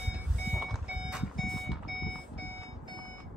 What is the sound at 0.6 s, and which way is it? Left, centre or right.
Alarm clock, centre.